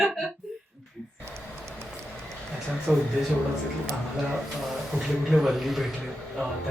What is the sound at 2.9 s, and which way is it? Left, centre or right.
Speech, right.